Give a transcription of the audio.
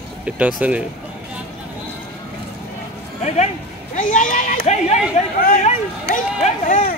ఇట్లా వస్తుంది.